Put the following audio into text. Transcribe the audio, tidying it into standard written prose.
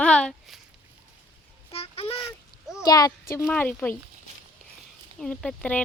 Catch മാറിപ്പോയി. ഇനിയിപ്പോൾ എത്ര?